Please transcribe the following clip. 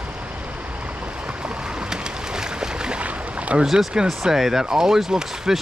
I was just gonna say, that always looks fishy.